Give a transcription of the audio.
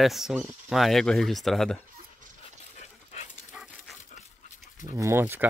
Parece uma égua registrada. Um monte de